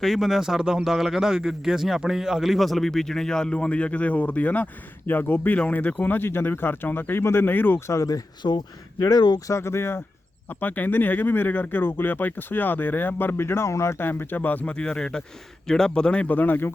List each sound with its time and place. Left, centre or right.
0.0 s speech: centre
0.6 s speech: centre
0.9 s a man's voice: centre; by 7.5 s left
7.5 s speech: left
9.5 s speech: left
10.5 s speech: left
14.0 s speech: left
14.7 s a man's voice: centre
16.2 s speech: left